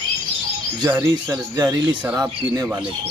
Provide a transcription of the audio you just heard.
जहरीली शराब पीने वाले को।